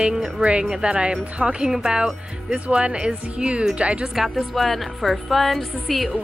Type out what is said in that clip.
Ring that I am talking about. This one is huge. I just got this one for fun, just to see